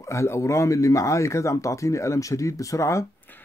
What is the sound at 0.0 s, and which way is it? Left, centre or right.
Speech, left.